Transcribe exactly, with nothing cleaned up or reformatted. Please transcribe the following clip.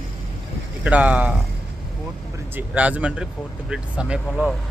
ఇక్కడ fourth bridge, Rajahmundry fourth bridge సమీపంలో.